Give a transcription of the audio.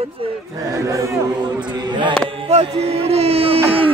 Achiri.